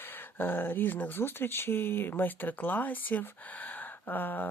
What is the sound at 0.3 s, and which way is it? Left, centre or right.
Speech, left.